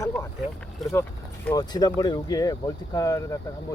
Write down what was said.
한 것 같아요. 그래서 지난번에 여기에 멀티카를 갖다가 한번